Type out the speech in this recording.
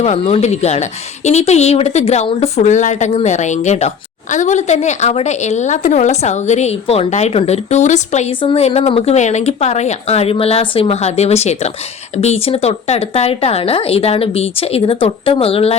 വന്നുകൊണ്ടിരിക്കുകയാണ്. ഇനിയിപ്പോൾ ഈ ഇവിടുത്തെ ഗ്രൗണ്ട് ഫുള്ളായിട്ടങ്ങ് നിറയും കേട്ടോ. അതുപോലെ തന്നെ അവിടെ എല്ലാത്തിനുമുള്ള സൗകര്യം ഇപ്പോൾ ഉണ്ടായിട്ടുണ്ട്. ഒരു ടൂറിസ്റ്റ് പ്ലേസ് എന്ന് തന്നെ നമുക്ക് വേണമെങ്കിൽ പറയാം. ആഴിമല ശ്രീ മഹാദേവ ക്ഷേത്രം ബീച്ചിന് തൊട്ടടുത്തായിട്ടാണ്. ഇതാണ് ബീച്ച്. ഇതിന് തൊട്ട് മുകളിലായിട്ട്.